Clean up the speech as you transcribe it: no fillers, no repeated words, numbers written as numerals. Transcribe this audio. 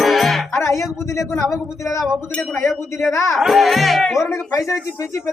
అరే అయ్యకు బుద్ధి లేకుండా అవ్వకు బుద్ధి లేదా, అవ్వ బుద్ధి లేకుండా అయ్య బుద్ధి లేదా? పోరనికి పైసలు ఇచ్చి పెంచి.